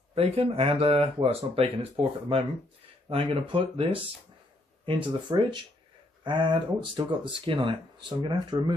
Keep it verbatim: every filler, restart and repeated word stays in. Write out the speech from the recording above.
Bacon, and uh, well, it's not bacon, it's pork at the moment. I'm gonna put this into the fridge, and oh, it's still got the skin on it, so I'm gonna have to remove.